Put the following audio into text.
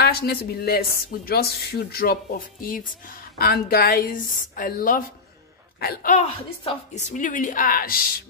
Harshness will be less with just few drop of it. And guys, oh, this stuff is really, really harsh.